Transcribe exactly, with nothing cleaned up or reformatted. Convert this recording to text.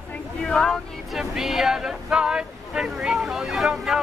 Think you all need to be edified and recall you don't know.